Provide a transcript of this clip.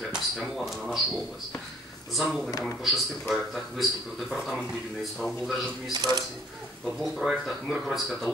Спрямована на нашу область. Замовниками по шести проектах виступив департамент будівництва облдержадміністрації, по двох проектах Миргородська та